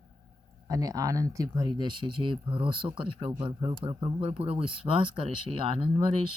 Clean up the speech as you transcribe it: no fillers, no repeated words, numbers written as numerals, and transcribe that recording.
અને આનંદથી ભરી દેશે. જે ભરોસો કરે છે પ્રભુ પર, પ્રભુ પર પૂરો વિશ્વાસ કરે છે, એ આનંદમાં રહેશે.